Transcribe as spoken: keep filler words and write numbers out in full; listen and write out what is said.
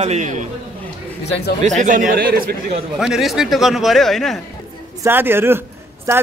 Respect गर्नु पर्यो, respect गर्नु पर्यो। होइन, रेस्पेक्ट त गर्नु पर्यो होइन साथीहरू।